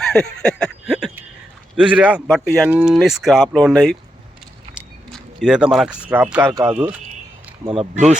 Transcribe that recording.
చూసిరా? బట్ ఇవన్నీ స్క్రాప్లో ఉన్నాయి. ఇదైతే మనకు స్క్రాప్ కార్ కాదు, మన బ్లూ.